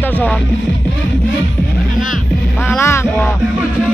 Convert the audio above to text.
เจ้าสอน มาล่างบ่